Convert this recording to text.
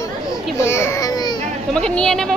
কি বলবো, তোমাকে নিয়ে নেবে।